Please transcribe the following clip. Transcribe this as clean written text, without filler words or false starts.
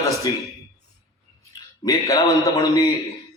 असतील. मी एक कलावंत म्हणून मी.